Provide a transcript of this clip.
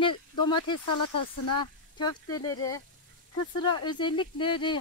Domates salatasına, köfteleri, kısıra özellikle.